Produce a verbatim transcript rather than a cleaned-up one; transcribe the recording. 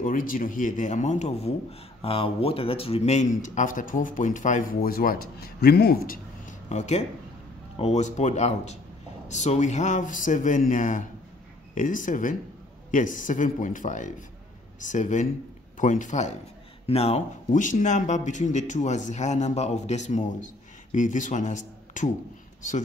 Original here, the amount of uh, water that remained after twelve point five was what? Removed, okay, or was poured out. So we have seven, uh, is it seven? Yes, seven point five. seven point five. Now, which number between the two has a higher number of decimals? This one has two. So